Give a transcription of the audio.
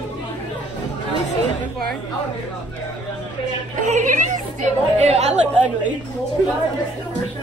Let me see it before. Ew, I look ugly.